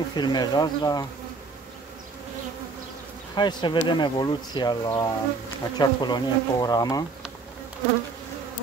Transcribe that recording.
Nu filmez azi, dar hai să vedem evoluția la acea colonie pe o ramă.